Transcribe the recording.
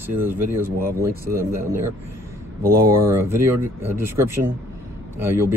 See those videos, we'll have links to them down there below our video description. You'll be